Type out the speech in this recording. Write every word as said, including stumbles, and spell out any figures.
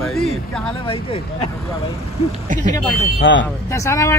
क्या हाल है भाई के? हाँ। दशहरा।